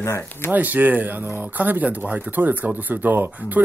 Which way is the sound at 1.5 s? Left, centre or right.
Right.